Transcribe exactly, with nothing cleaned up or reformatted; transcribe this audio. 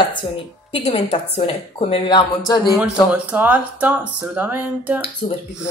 Pigmentazione, come avevamo già detto, molto molto alta, assolutamente. Super pigmentazione.